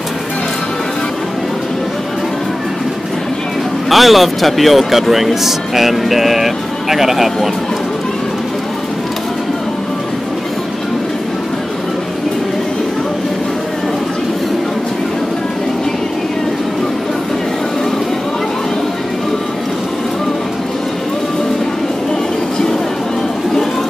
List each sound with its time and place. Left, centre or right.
3.9 s a man's voice: centre